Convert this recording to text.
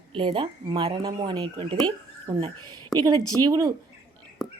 లేదా మరణము అనేటువంటివి ఉన్నాయి. ఇక్కడ జీవులు.